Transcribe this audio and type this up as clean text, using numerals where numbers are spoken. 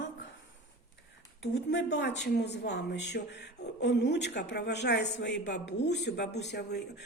Тут ми бачимо з вами, що онучка проважає свою бабусю, бабуся.